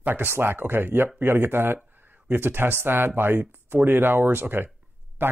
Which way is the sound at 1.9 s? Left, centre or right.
Right.